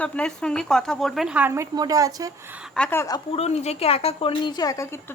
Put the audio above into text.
আপনার সঙ্গে কথা বলবেন। হারমিট মোডে আছে, একা, পুরো নিজেকে একা করে নিয়েছে, একাকিত্ব।